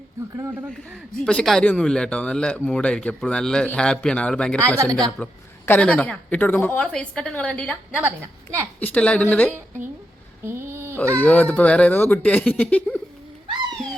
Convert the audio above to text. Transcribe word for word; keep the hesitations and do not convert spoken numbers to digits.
നോക്കണ നോട്ടം നോക്ക്. പക്ഷെ കാര്യമൊന്നുമില്ല കേട്ടോ, നല്ല മൂഡായിരിക്കും എപ്പോഴും, നല്ല ഹാപ്പിയാണ് ആള്, ഭയങ്കര പ്ലസന്റ് ആണ് എപ്പോഴും. കാര്യമില്ലണ്ടോ ഇട്ട് കൊടുക്കുമ്പോ? ഓളെ ഫേസ് കട്ട് നിങ്ങൾ കണ്ടില്ല, ഞാൻ പറഞ്ഞില്ല അല്ലേ? ഇഷ്ടമല്ല ഇടുന്നത്. അയ്യോ, ഇതിപ്പോ വേറെ ഏതോ കുട്ടിയായി.